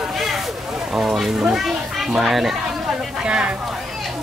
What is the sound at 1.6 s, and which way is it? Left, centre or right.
Children playing, centre.